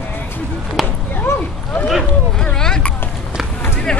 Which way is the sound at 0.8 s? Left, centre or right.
Centre.